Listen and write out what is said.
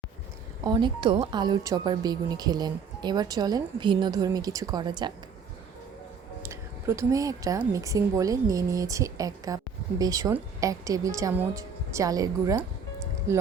অনেক তো আলুর চপ আর বেগুনি খেলেন, এবার চলেন ভিন্ন ধর্মী কিছু করা যাক। প্রথমে একটা মিক্সিং বলে নিয়ে নিয়েছি 1 কাপ বেসন, 1 টেবিল চামচ চালের গুঁড়া,